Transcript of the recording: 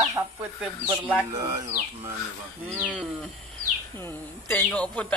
Apa berlaku. Bismillahirrahmanirrahim. Tengok pun tak.